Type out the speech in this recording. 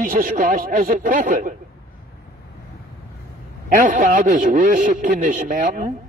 Jesus Christ as a prophet. Our fathers worshipped in this mountain.